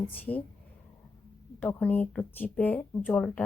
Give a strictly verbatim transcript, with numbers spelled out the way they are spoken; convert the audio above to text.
নিয়েছি, তখনই একটু চিপে জলটা।